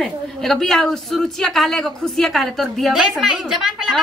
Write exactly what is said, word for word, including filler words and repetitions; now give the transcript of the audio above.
एगो बियाह सुरुचिया कहले, एगो खुशिया कहले, तोर धिया। देख माई, जबान पे।